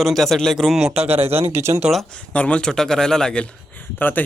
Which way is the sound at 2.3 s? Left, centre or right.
Left.